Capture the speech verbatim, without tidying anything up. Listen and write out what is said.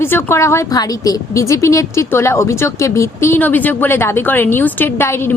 অভিযোগ করা হয় ফাঁড়িতে। বিজেপি নেত্রীর তোলা অভিযোগকে ভিত্তিহীন অভিযোগ বলে দাবি করে নিউ স্টেট ডায়েরির।